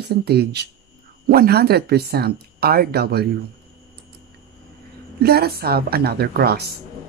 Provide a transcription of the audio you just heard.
Percentage 100% RW. Let us have another cross.